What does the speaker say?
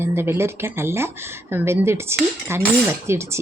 இந்த வெள்ளரிக்காய் நல்லா வெந்துடுச்சு, தண்ணியும் வற்றிடுச்சு.